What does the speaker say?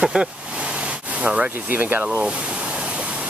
Oh, Reggie's even got a little